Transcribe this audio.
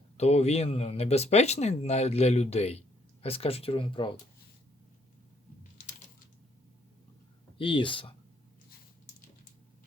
То він небезпечний для людей? Хай скажуть руни правду. Іса.